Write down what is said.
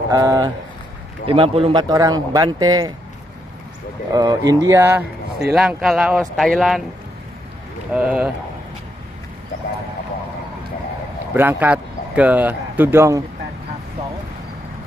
54 orang Bante, India, Sri Lanka, Laos, Thailand, berangkat ke Tudong.